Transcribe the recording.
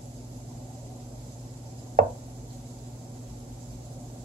(no speech)